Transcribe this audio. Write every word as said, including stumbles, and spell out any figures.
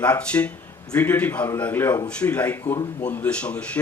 লাগছে। ভিডিওটি ভালো লাগলে অবশ্যই লাইক করুন, বন্ধুদের সঙ্গে শেয়ার।